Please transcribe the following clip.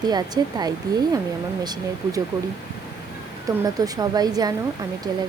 আছে তাই দিয়েই আমি আমার মেশিনের পুজো করি। তোমরা তো সবাই জানো আমি টেলার।